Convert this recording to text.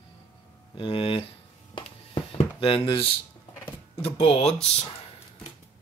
Then there's the boards.